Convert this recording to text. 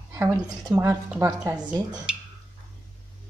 حوالي 3 مغارف كبار تاع الزيت.